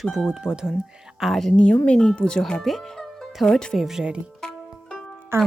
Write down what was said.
শুভ উদ্বোধন, আর নিয়ম মেনেই পুজো হবে 3 ফেব্রুয়ারি।